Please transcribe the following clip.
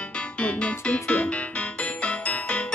Một nhà chính truyện.